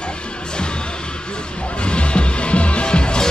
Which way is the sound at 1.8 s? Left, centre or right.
Left.